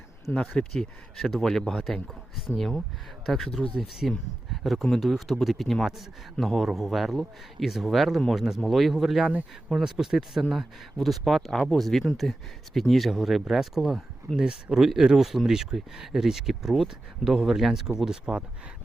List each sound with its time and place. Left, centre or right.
0.3 s speech: centre
1.1 s speech: centre
1.8 s speech: centre
14.3 s speech: centre